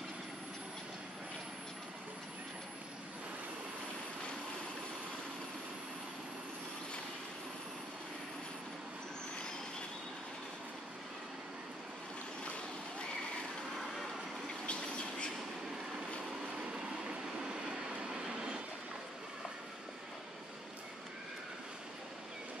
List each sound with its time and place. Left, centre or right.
14.7 s vehicle: left
16.7 s train: right
18.3 s vehicle: right